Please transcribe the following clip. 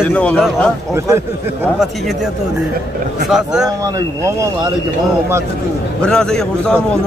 Ovqatga ketyapti. Qisqasi, bir narsaga xursand bo'ldim.